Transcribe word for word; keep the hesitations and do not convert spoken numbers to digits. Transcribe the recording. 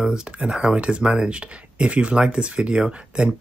And how it is managed. If you've liked this video, then